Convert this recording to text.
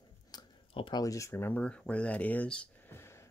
I'll probably just remember where that is.